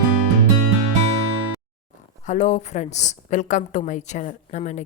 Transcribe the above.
Hello friends, welcome to my channel. நம்ம இன்னைக்கு